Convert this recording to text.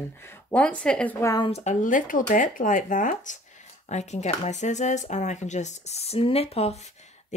Once it is wound a little bit like that, I can get my scissors and I can just snip off the